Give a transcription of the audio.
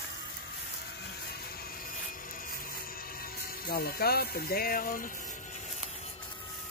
You gotta look up and down.